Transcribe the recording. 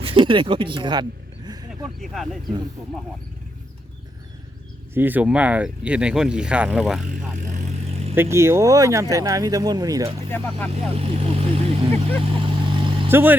เฮ็ดให้คนขี้คร้าน เฮ็ดให้คนขี้คร้านได้ สีส้มๆ มาฮอด สีส้มมาเฮ็ดให้คนขี้คร้านแล้ววะ ขี้คร้านแล้ว แต่กี้โอ้ย ยามไถนามีแต่ม่วนมื้อนี้แหละ มีแต่มาค้ำแอวที่พูด ซุมื้อน